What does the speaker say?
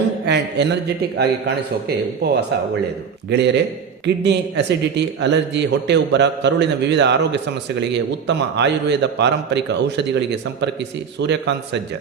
And energetic ಆಗಿ ಕಾಣಿಸೋಕೆ ಉಪವಾಸ ಒಳ್ಳೆಯದು. ಗೆಳೆಯರೇ, kidney, acidity, allergy, ಹೊಟ್ಟೆ ಉಬ್ಬರ, ಕರುಳಿನ ವಿವಿಧ ಆರೋಗ್ಯ ಸಮಸ್ಯೆಗಳಿಗೆ ಉತ್ತಮ ಆಯುರ್ವೇದ ಪಾರಂಪರಿಕ ಔಷಧಿಗಳಿಗೆ ಸಂಪರ್ಕಿಸಿ ಸೂರ್ಯಕಾಂತ್ ಸಜ್ಜನ್.